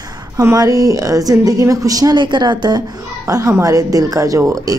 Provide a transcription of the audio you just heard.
हमारी ज़िंदगी में खुशियाँ लेकर आता है और हमारे दिल का जो एक।